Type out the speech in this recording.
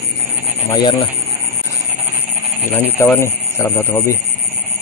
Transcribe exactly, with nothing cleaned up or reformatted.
Lumayan lah. Dilanjut kawan nih, salam satu hobi.